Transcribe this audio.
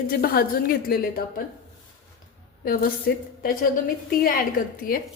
जे भाजून घेतलेले आहेत आपण व्यवस्थित, त्याच्यात मी तीळ ॲड करते.